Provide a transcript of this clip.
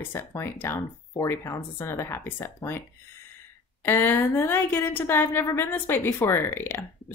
Set point. Down 40 pounds is another happy set point. And then I get into the I've never been this weight before area.